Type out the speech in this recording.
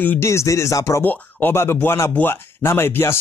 This aprɔbɔ ɔba bɛboa no aboa na ama ebia.